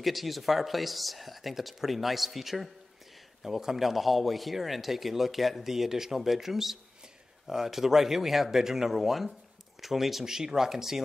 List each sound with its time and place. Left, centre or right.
0.0 s a man's voice: centre